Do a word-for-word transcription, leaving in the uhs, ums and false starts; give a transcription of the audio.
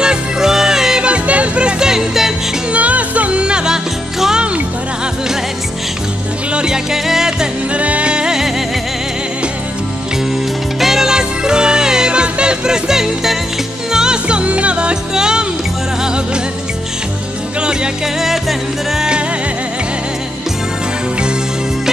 Las pruebas del presente no son nada comparables con la gloria que tendré. Pero las pruebas del presente no son nada comparables con la gloria que tendré.